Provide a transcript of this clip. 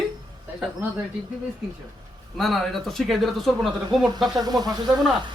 না না, এটা তো শিখাই দিলে তো চলবো না, তো গোমর ব্যবসার গোমর ফাঁসে যাবো না।